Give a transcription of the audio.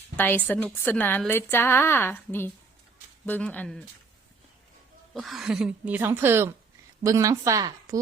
ไต่สนุกสนานเลยจ้า นี่ เบิ่งอัน นี่ทั้งเพิ่ม เบิ่งนางฟ้า